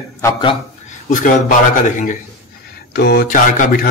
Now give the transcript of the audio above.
आपका, उसके बाद 12 का देखेंगे। तो 4 का बिठा।